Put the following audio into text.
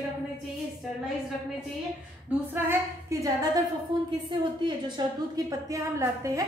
रखने चाहिए, स्टरलाइज रखने चाहिए। दूसरा है कि ज्यादातर फफूंद किससे होती है, जो शहतूत की पत्तियां हम लाते हैं।